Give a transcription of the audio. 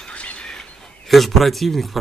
Я же противник.